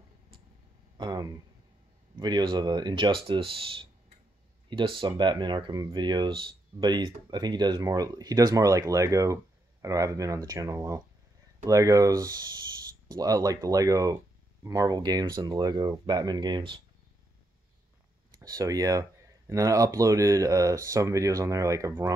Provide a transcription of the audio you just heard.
Videos of Injustice. He does some Batman Arkham videos, but I think he does more. He does more like Lego. I don't I haven't been on the channel in a while. Legos, like the Lego Marvel games and the Lego Batman games. So yeah, and then I uploaded some videos on there like of